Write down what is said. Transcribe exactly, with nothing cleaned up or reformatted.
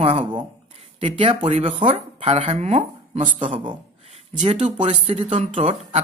হ'ব, তেতিয়া পৰিৱেশৰ ভাৰসাম্য নষ্ট হ'ব। যিহেতু পৰিস্থিতিতন্ত্ৰত।